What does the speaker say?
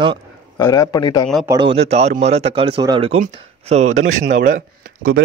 Rape பண்ணிட்டாங்கன்னா படம் வந்து தாறுமாறாக தக்காளி சோறாக இருக்கும். ஸோ தனுஷ் அண்ணாவோட குபேர.